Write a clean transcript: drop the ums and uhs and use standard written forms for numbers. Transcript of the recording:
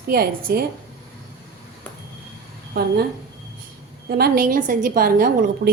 ஆயிடுச்சு பாருங்கள். இது மாதிரி நீங்களும் செஞ்சு பாருங்கள், உங்களுக்கு பிடிக்கும்.